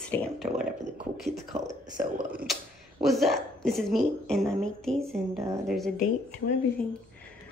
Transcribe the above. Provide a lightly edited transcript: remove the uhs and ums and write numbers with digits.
Stamped or whatever the cool kids call it. So, what's up? This is me, and I make these, and there's a date to everything.